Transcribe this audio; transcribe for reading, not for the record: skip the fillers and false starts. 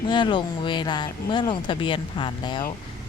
เมื่อลงทะเบียนผ่านแล้ว